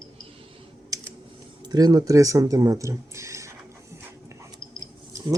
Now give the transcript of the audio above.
3 на 3 см.